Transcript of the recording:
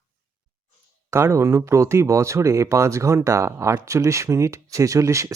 কারণ প্রতি বছরে 5 ঘন্টা 48 মিনিট 46।